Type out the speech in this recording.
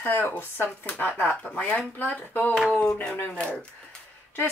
Or something like that. But my own blood? Oh, no, no, no. Just